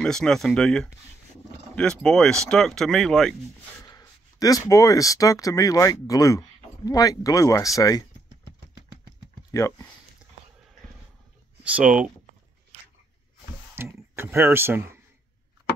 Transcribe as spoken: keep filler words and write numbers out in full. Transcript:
Miss nothing, do you? This boy is stuck to me like, this boy is stuck to me like glue. Like glue, I say. Yep. So, comparison.